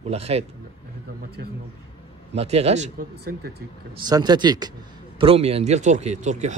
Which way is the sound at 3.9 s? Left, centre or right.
Centre.